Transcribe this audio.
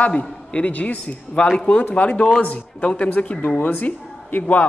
Ele disse, vale quanto? Vale 12. Então temos aqui 12 igual.